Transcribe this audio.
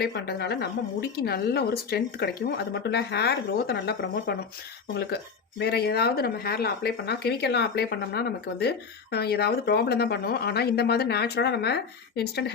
பண்ணுறதுனால நம்ம முடிக்கு நல்ல ஒரு ஸ்ட்ரென்த் கிடைக்கும். அது மட்டும் இல்லை, ஹேர் க்ரோத்தை நல்லா ப்ரமோட் பண்ணும். உங்களுக்கு வேறு ஏதாவது நம்ம ஹேரில் அப்ளை பண்ணால், கெமிக்கல்லாம் அப்ளை பண்ணோம்னா நமக்கு வந்து ஏதாவது ப்ராப்ளம் தான் பண்ணும். ஆனால் இந்த மாதிரி நேச்சுரலாக நம்ம இன்ஸ்டன்ட்.